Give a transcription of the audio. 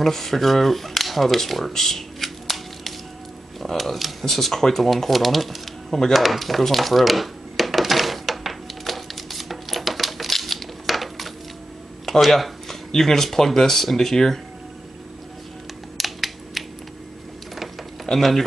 Gonna figure out how this works. This has quite the long cord on it. Oh my god, it goes on forever. Oh yeah, you can just plug this into here. And then you're